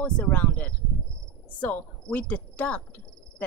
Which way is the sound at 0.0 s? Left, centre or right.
Centre.